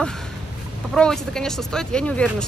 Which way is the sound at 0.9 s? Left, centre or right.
Centre.